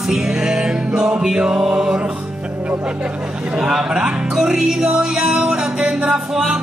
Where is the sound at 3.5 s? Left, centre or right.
Centre.